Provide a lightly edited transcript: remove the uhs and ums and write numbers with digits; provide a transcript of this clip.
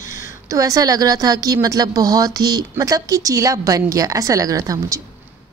तो ऐसा लग रहा था कि मतलब बहुत ही मतलब कि चीला बन गया, ऐसा लग रहा था मुझे।